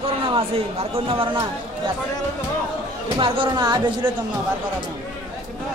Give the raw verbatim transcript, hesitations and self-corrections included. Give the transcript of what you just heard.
করো না মাসি, বার করো না, পারো না, তুমি বার করো না, বেশি লইতাম না, বার করো না।